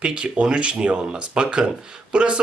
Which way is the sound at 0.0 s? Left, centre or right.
Right.